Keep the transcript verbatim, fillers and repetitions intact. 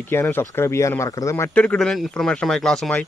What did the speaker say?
ചെയ്യാനും സബ്സ്ക്രൈബ് ചെയ്യാനും മറക്കരുത്. മറ്റൊരു കിടിലൻ ഇൻഫർമേഷനുമായി ക്ലാസ്സുമായി.